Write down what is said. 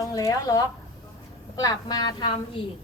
ลงแล้วล็อก กลับมาทำอีก